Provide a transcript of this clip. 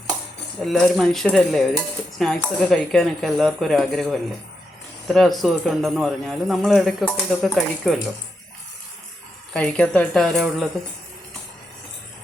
എല്ലാവരും മനുഷ്യരല്ലേ, ഒരു സ്നാക്സൊക്കെ കഴിക്കാനൊക്കെ എല്ലാവർക്കും ഒരാഗ്രഹമല്ലേ. ഇത്ര അസുഖമൊക്കെ ഉണ്ടെന്ന് പറഞ്ഞാൽ നമ്മൾ ഇടയ്ക്കൊക്കെ ഇതൊക്കെ കഴിക്കുമല്ലോ. കഴിക്കാത്തതായിട്ട് ആരാ ഉള്ളത്?